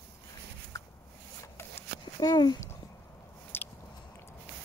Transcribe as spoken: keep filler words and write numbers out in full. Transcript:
Mm.